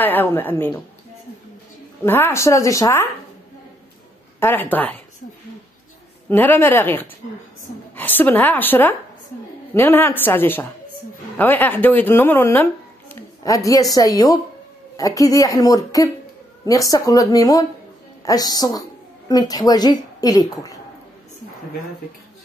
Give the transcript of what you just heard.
أمينو. Nhar 10 zi ccher, araḥ-d ɣari. Nhar-a ma raɣiɣ-d. Ḥseb nhar 10, niɣ nhar 9 zi ccher. Awi aḥ-d awi-d nnumru-nnem, ad d-yas Ayyub, akidi yaḥ lmurekkeb, niɣ ssaq Wlad Mimun, ad ac-sseɣ min teḥwajid i likul.